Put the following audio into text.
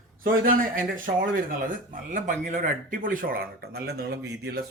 So ഇതാണ് അതിന്റെ shawl വരുന്നുള്ളത്. നല്ല ഭംഗിയുള്ള ഒരു അടിപൊളി ഷോളാണ് കേട്ടോ. നല്ല നീളം വീതിയുള്ള.